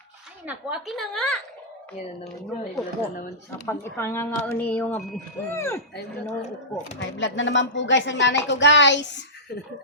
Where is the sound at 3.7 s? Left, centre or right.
Centre.